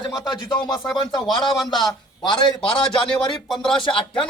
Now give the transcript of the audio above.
राजमाता जिजाऊ साहेबांचा वाडा बांधला 12 जानेवारी 1598.